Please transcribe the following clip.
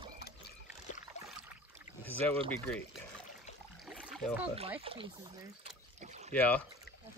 Because that would be great. It's called life cases. Yeah.